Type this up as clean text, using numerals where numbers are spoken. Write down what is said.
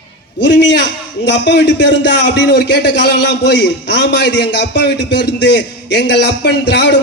உரிமையா உங்க அப்பா வீட்டு பேருந்தா அப்படின்னு ஒரு கேட்ட காலம்லாம் போய், ஆமா இது எங்க அப்பா வீட்டு பேருந்து, எங்கள் அப்பன் திராவிட.